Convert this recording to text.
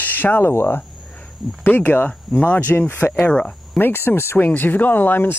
Shallower, bigger margin for error. Make some swings. If you've got an alignment